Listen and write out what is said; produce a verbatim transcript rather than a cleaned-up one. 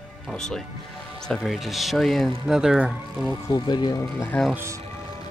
Mostly. So I figured just show you another little cool video of the house.